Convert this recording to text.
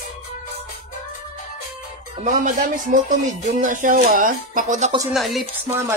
Ang mga madam, small to medium na siya, wa. Pakod ako sina lips, mga.